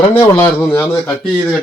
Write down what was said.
ഒരെണ്ണേ ഉള്ളായിരുന്നു. ഞാനത് കട്ട് ചെയ്ത്.